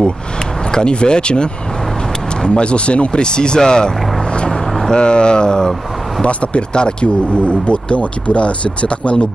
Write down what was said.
Canivete, né? Mas você não precisa, basta apertar aqui o botão aqui você tá com ela no